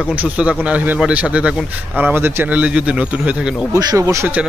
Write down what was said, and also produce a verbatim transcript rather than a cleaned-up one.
থাকুন, সুস্থ থাকুন আর হিমেল মার্টের সাথে থাকুন। আর আমাদের চ্যানেলে যদি নতুন হয়ে থাকেন অবশ্যই অবশ্যই চ্যানেল।